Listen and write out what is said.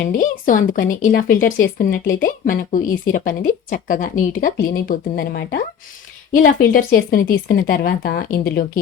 So అందుకని ఇలా filter చేసుకున్నట్లయితే మనకు ఈ సిరప్ అనేది చక్కగా నీట్గా క్లీన్ అయిపోతుంది అనమాట. ఇలా ఫిల్టర్ చేసుకుని తీసుకున్న తర్వాత ఇందులోకి